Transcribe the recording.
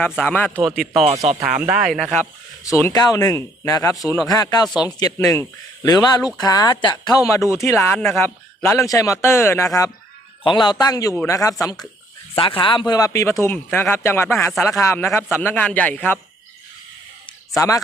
ครับสามารถโทรติดต่อสอบถามได้นะครับ 091 นะครับ 0659271 หรือว่าลูกค้าจะเข้ามาดูที่ร้านนะครับ ร้านเรืองชัยมอเตอร์นะครับ ของเราตั้งอยู่นะครับ สาขาอำเภอวาปีปทุมนะครับ จังหวัดมหาสารคามนะครับสำนักงานใหญ่ครับ สามารถ